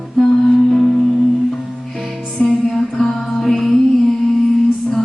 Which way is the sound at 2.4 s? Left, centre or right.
Left.